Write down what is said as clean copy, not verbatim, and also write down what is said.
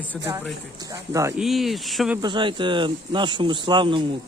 Сюди прийти. Да, і що ви бажаєте нашому славному